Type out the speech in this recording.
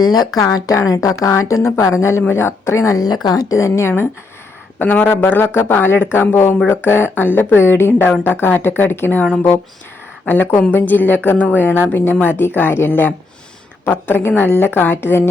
നല്ല കാറ്റാണ് കേട്ടോ. കാറ്റെന്ന് പറഞ്ഞാലും ഒരു അത്രയും നല്ല കാറ്റ് തന്നെയാണ്. അപ്പം നമ്മൾ റബ്ബറിലൊക്കെ പാലെടുക്കാൻ പോകുമ്പോഴൊക്കെ നല്ല പേടി ഉണ്ടാവും കേട്ടോ കാറ്റൊക്കെ അടിക്കണ കാണുമ്പോൾ. നല്ല കൊമ്പും ചില്ലൊക്കെ ഒന്ന് വീണാൽ പിന്നെ മതി കാര്യമല്ലേ. അപ്പം അത്രയ്ക്ക് നല്ല കാറ്റ് തന്നെ.